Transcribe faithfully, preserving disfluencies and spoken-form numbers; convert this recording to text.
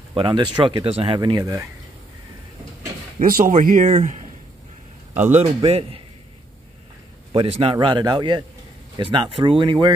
But on this truck, it doesn't have any of that. This over here, a little bit, but it's not rotted out yet. It's not through anywhere.